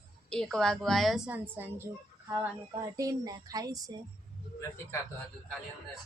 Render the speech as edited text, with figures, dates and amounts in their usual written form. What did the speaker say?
1 વાગવા આવ્યો છે ને સંજુ ખાવાનું કાઢીને ખાય છે. નથી ખાતો હજુ, ખાલી અંદર.